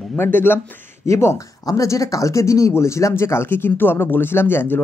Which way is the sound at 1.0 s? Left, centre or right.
Left.